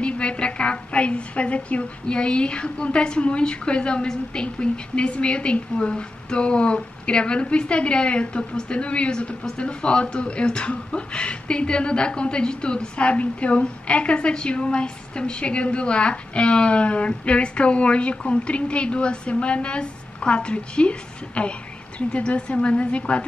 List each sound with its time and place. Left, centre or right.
0.0 s a woman's voice: left